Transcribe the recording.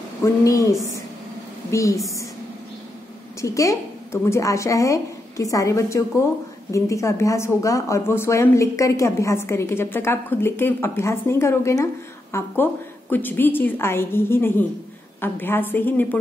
19, 20। ठीक है, तो मुझे आशा है कि सारे बच्चों को गिनती का अभ्यास होगा और वो स्वयं लिख कर के अभ्यास करेंगे। जब तक आप खुद लिख के अभ्यास नहीं करोगे ना, आपको कुछ भी चीज आएगी ही नहीं। अभ्यास से ही निपुण।